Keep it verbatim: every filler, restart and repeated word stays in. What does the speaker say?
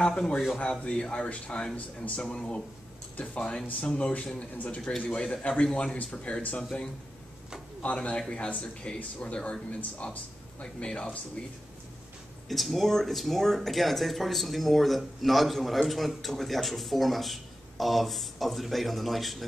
Happen where you'll have the Irish Times and someone will define some motion in such a crazy way that everyone who's prepared something automatically has their case or their arguments obs- like made obsolete? It's more, it's more, again, I'd say it's probably something more that Niall was talking about. I was want to talk about the actual format of, of the debate on the night.